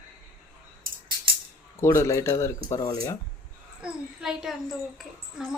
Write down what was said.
கோடு லைட்டாக தான் இருக்குது, பரவாயில்லையா? ம், லைட்டாக இருந்தால் ஓகே. நம்ம.